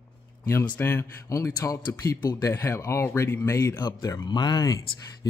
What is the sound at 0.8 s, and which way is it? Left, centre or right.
Speech, left.